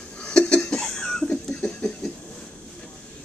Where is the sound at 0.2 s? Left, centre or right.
Centre.